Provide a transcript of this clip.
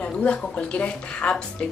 Dudas con cualquiera de estas apps de